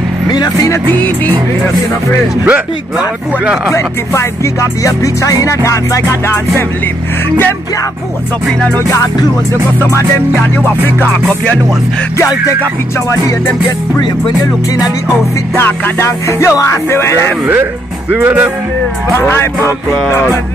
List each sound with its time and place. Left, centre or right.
0.8 s music: left
3.7 s music: left
11.0 s music: centre
15.5 s music: left
18.1 s music: centre
19.1 s music: left